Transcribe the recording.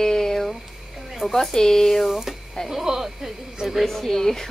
哥哥笑，係，對對笑。